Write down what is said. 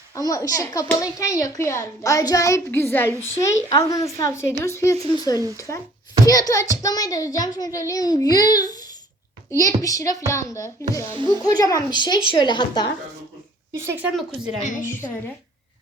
Ama ışık kapalıyken yakıyor harbiden. Acayip güzel bir şey. Almanızı tavsiye ediyoruz. Fiyatını söyleyin lütfen. Fiyatı açıklamayı da edeceğim. Şimdi söyleyeyim, 170 lira falandı. Bu kocaman bir şey. Şöyle hatta. 189 liraymış. Şöyle.